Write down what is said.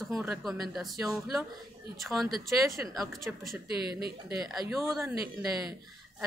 Jun recomendación jlo y chjonte chex n-ok che paxati ni de ayuda ni de.